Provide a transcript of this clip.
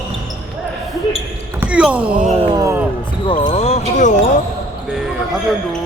이야, 수비가 하고요. 네, 하도현도.